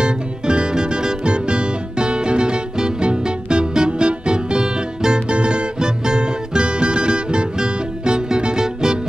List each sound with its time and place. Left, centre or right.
0.0 s music: right